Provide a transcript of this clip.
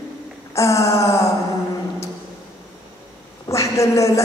واحد.